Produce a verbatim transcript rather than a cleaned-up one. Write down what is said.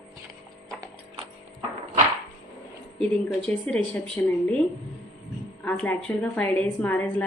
ఇది ఇంకొచ్చేసి రిసెప్షన్ అండి. అసలు యాక్చువల్గా five days marriage.